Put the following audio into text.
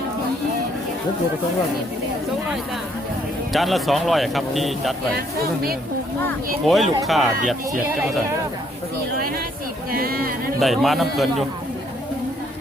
จานละ200ครับที่จัดไว้ โอ้ยลูกค้าเบียดเสียดจังซั่น 450จ้า ได้มานำเพิ่นอยู่